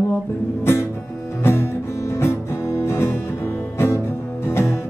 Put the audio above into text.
Лопи.